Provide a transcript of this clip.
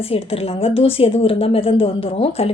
எடுத்துடலாங்க. தூசி எதுவும் இருந்தால் மிதந்து வந்துடும். கழுவி.